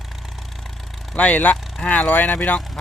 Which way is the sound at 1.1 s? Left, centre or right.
Left.